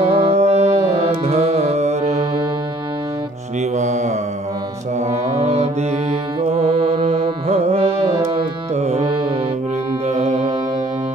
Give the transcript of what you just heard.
श्रीवासादि गौर भक्त वृंद।